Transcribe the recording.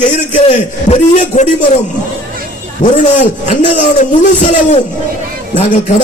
இருக்கிற பெரிய கொடிமரம் ஒரு நாள் அன்னதானம் முழு செலவும் நாங்கள்.